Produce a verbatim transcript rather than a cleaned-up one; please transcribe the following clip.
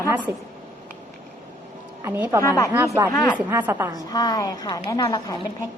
ห้าสิบ อันนี้ประมาณห้าบาทยี่สิบห้าสตางค์ ใช่ค่ะ แน่นอนเราขายเป็นแพ็ก